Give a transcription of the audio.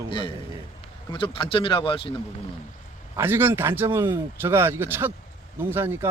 것 같아요. 예. 그러면 좀 단점이라고 할 수 있는 부분은? 아직은 단점은 제가 이거 첫 농사니까.